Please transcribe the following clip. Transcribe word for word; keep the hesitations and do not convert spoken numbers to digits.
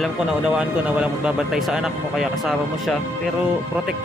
Alam ko na unawaan ko na walang magbabantay sa anak mo kaya kasama mo siya, pero protect.